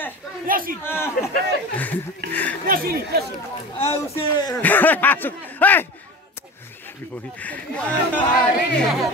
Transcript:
Lihat sini. Lihat sini, lihat sini. Masuk. Hei.